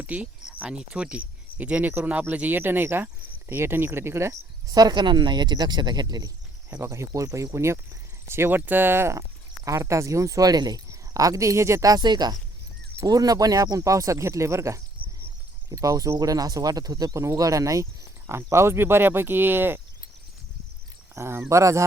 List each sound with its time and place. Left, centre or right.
0.0 s speech: centre; by 4.4 s right
4.7 s speech: right
6.8 s speech: right
13.1 s speech: right
21.2 s speech: right